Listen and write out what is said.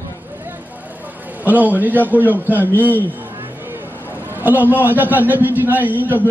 Ọlọ́run ò ní jẹ́ kó yọ nǹkan míì. Ọlọ́run máa wà jẹ́ ká nẹ́bí dínà yìí ń jọ.